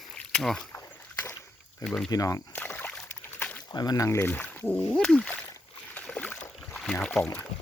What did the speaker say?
โอ้ ไปเบิ่งพี่น้อง ไปมานั่งเล่น โอ้ย หญ้าป่อง